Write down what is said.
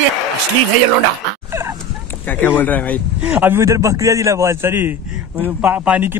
अश्लील है ये लोंडा. क्या क्या बोल रहा है भाई? अभी उधर बकरियां दिला बहुत सारी, पानी की.